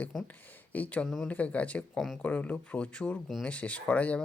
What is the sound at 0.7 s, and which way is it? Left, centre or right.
Speech, left.